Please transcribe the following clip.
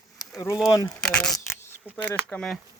Рулон з пупиришками.